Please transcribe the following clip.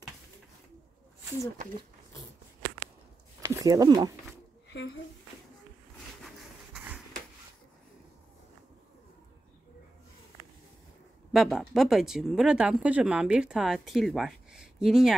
Siz okuyun. Okuyalım mı? Baba, babacığım, buradan kocaman bir tatil var. Yeni